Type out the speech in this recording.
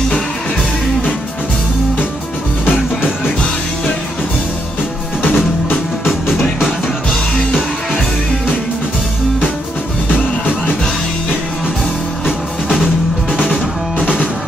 (no speech)